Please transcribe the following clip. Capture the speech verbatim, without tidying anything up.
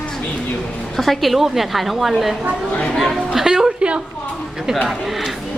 เขาใช้กี่รูปเนี่ยถ่ายทั้งวันเลย รูปเดียว เปล่า